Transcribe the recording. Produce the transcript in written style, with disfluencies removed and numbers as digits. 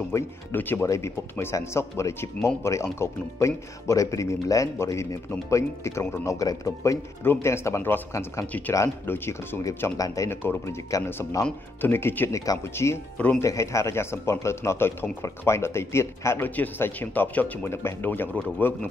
ុំវិញ ដូចជាបុរីពិភពថ្មីសែនសុខ បុរីជីបម៉ុង បុរីអង្គរភ្នំពេញ បុរី Premium Land បុរីវិមានភ្នំពេញ ទីក្រុងរណបក្រែងភ្នំពេញ រួមទាំងស្ថាប័នរដ្ឋសំខាន់ៗជាច្រើន ដូចជាក្រសួងរៀបចំដែនដី នគររូបនីយកម្មនិងសំណង់ ធនាគារជាតិនៃកម្ពុជា រួមទាំងហេដ្ឋារចនាសម្ព័ន្ធផ្លូវថ្នល់តូចធំខ្វាត់ខ្វែងដទៃទៀត ហាក់ដូចជាសរសៃឈាមតភ្ជាប់ជាមួយនឹងបេះដូងយ៉ាងរស់រវើក។